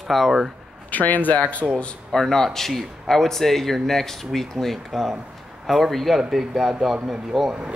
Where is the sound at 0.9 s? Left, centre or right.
Left.